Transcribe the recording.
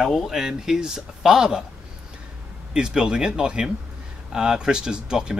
And his father is building it, not him. Chris just documented.